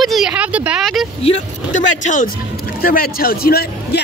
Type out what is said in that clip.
Do you have the bag? You know, the red toads. The red toads. You know what? Yeah.